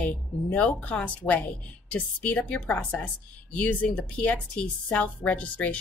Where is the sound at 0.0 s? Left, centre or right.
Centre.